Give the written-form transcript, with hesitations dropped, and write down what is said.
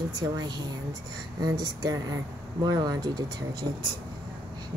To my hands. I'm just gonna add more laundry detergent.